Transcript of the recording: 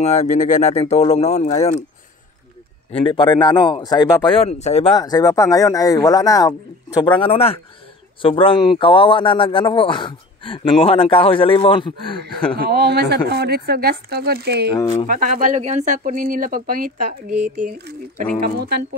Binigay nating tulong noon, ngayon hindi pa rin na ano, sa iba pa yon, sa iba pa ngayon ay wala na, sobrang ano na, sobrang kawawa na nag ano po, nanguha ng kahoy sa libon. Oo, mas at mo dito gasto gud kay patakabalog yon sa po ni nila pagpangita gi paningkamutan po.